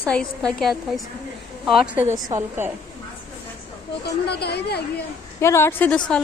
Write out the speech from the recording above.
Size था, क्या था इसका? 8 से 10 साल का है। तो कमरा का ही यार, 8 से 10 साल।